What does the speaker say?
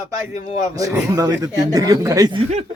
পাইছি মুয়া ভরে। সন্ধ্যা হইতে তিনটে গেম খাইছি।